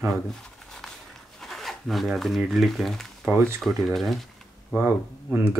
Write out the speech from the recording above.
ಹೌದು ನೋಡಿ, ಅದನ್ನ ಇಡಲಿಕ್ಕೆ ಪೌಚ್ ಕೊಟ್ಟಿದ್ದಾರೆ. ವಾವ್, ಒಂದು.